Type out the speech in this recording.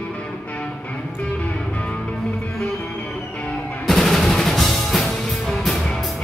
(no speech)